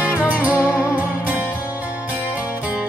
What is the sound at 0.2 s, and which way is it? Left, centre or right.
Music, right.